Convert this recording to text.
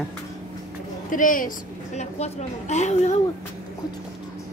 Tres. أنا cuatro. هو 4.